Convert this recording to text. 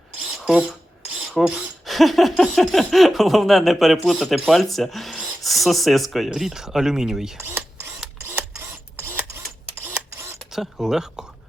Хоп, хоп. Головне не переплутати пальця з сосискою. Дріт алюмінієвий. Це легко.